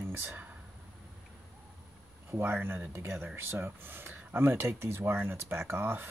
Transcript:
Things wire nutted together. So I'm going to take these wire nuts back off.